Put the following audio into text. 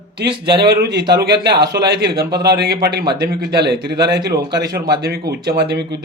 30 जानेवारी रोजी तालुक्यातल्या आसोला येथील गणपतराव रेंगे पाटील माध्यमिक विद्यालय, त्रिधारा येथील ओंकारेश्वर माध्यमिक व उच्च माध्यमिक विद्यालय.